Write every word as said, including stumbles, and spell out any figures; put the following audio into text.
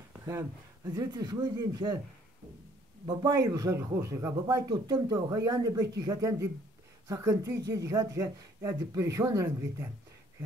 Hazrat Rasul ke babai بسر خوش ka babai to tem to kha yani بچی خاتن دی سکنتی چی خات یا دی پریشان رنگ بیتا.